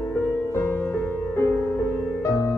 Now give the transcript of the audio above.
(no speech)